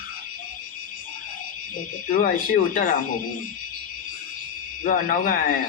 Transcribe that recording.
သူတို့ကရှေ့ကိုတက်တာမဟုတ်ဘူး။သူတို့ကနောက်က။